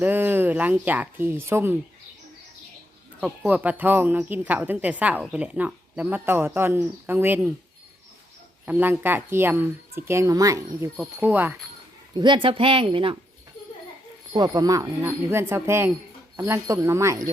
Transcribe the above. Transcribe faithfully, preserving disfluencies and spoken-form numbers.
เด้อหลังจากที่ส้ม ครอบครัวปลาทองเนาะกินข้าวตั้งแต่เช้าไปแหละเนาะแล้วมาต่อตอนกลางเว้น กำลังกะเกียมสิแกงหน่อไม้อยู่ครอบครัว อยู่เพื่อนเช้าแพงพี่เนาะ ครัวปลาเมาเนี่ยเนาะอยู่เพื่อนเช้าแพงกำลังต้มหน่อไม้อยู่